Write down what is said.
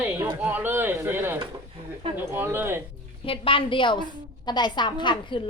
ย ยกออกเลย อันนี้นะ ยกออกเลย เฮ็ดบ้านเดียวก็ได้ 3,000 ขึ้น